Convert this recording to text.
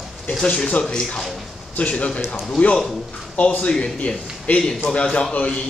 哎，这学测可以考哦，这学测可以考。如右图，O 是原点，A 点坐标叫21。